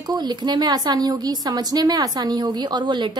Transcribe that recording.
को लिखने में आसानी होगी, समझने में आसानी होगी और वो लेटर।